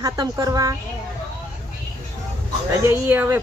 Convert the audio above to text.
હાતમ કરવા. હજે ઈ હવે.